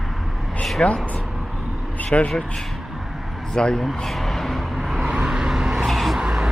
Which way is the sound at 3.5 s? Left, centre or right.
Centre.